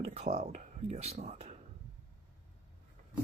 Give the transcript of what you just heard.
The cloud, I guess not.